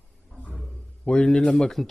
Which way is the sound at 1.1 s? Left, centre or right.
Left.